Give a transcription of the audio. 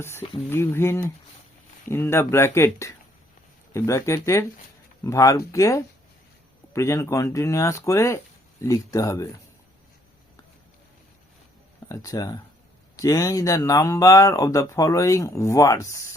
Given in the bracket. এই ব্র্যাকেটের ভার্বকে present continuous করে লিখতে হবে। আচ্ছা, change the number of the following words.